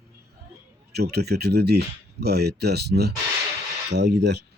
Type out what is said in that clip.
Çok da kötü de değil. Gayet de aslında daha gider.